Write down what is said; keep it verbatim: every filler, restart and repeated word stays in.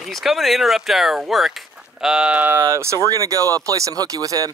He's coming to interrupt our work, uh, so we're gonna go uh, play some hooky with him.